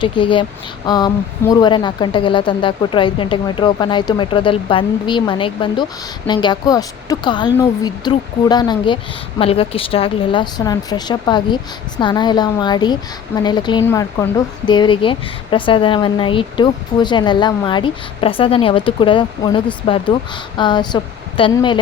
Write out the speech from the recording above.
ಅಷ್ಟಕ್ಕೆ 3:30 4 ಗಂಟೆಗೆಲ್ಲ ತಂದಾಕ್ಬಿಟ್ರು. 5 ಗಂಟೆಗೆ ಮೆಟ್ರೋ ಓಪನ್ ಆಯಿತು. ಮೆಟ್ರೋದಲ್ಲಿ ಬಂದ್ವಿ. ಮನೆಗೆ ಬಂದು ನನಗೆ ಯಾಕೋ ಅಷ್ಟು ಕಾಲು ನೋವಿದ್ದರೂ ಕೂಡ ನನಗೆ ಮಲ್ಗೋಕ್ಕೆ ಇಷ್ಟ ಆಗಲಿಲ್ಲ. ಸೊ ನಾನು ಫ್ರೆಶಪ್ ಆಗಿ ಸ್ನಾನ ಎಲ್ಲ ಮಾಡಿ ಮನೆಯೆಲ್ಲ ಕ್ಲೀನ್ ಮಾಡಿಕೊಂಡು ದೇವರಿಗೆ ಪ್ರಸಾದವನ್ನು ಇಟ್ಟು ಪೂಜೆನೆಲ್ಲ ಮಾಡಿ, ಪ್ರಸಾದನ ಯಾವತ್ತೂ ಕೂಡ ಒಣಗಿಸ್ಬಾರ್ದು. ಸೊ ತಂದಮೇಲೆ.